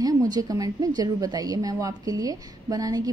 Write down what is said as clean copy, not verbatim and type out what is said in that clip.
हैं मुझे कमेंट में ज़रूर बताइए, मैं वो आपके लिए बनाने की।